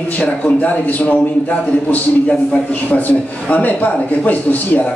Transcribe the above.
A raccontare che sono aumentate le possibilità di partecipazione. A me pare che questo sia la